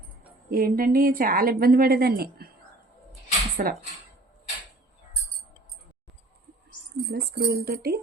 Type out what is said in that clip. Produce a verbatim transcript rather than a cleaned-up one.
ఏంటండి చాలా ఇబ్బంది పడేదాన్ని అసలు. ఇట్లా స్క్రూలతోటి.